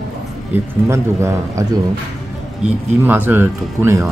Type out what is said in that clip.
이 군만두가 아주 입맛을 돋구네요.